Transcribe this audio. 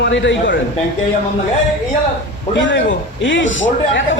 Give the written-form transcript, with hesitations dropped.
আমার এটাই করেন। ব্যাংকে ইয়া মামলা এই কি লইব? ইস, এত।